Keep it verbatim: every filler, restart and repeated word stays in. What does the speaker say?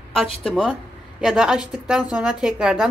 Açtı mı? Ya da açtıktan sonra tekrardan.